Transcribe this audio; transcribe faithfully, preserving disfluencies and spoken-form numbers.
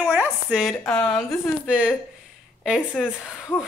Anyway, that's it. Um, this is the ASUS. Whew,